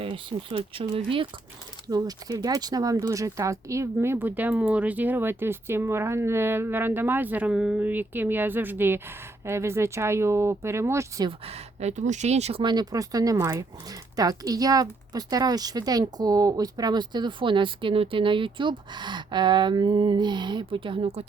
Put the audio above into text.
700 чоловік. Знову ж таки, вдячна вам дуже, так. І ми будемо розігрувати ось цим рандомайзером, яким я завжди визначаю переможців, тому що інших в мене просто немає. Так, і я постараюсь швиденько ось прямо з телефона скинути на YouTube. Потягну кота.